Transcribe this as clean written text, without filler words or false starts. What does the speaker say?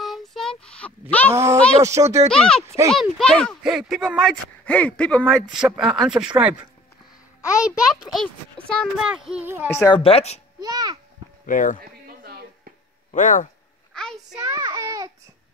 Oh, you're so dirty. Hey, hey, hey, people might unsubscribe. A bed is somewhere here. Is there a bed? Yeah. Where? Where? I saw it.